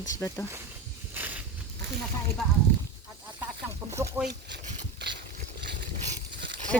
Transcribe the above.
Ba to? Kasi nasa iba at taas ng bundok, oy.